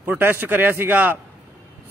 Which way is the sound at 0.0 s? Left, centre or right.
Right.